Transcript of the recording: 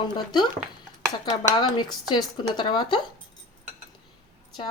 ఉండొద్దు. చక్కగా బాగా మిక్స్ చేసుకున్న తర్వాత.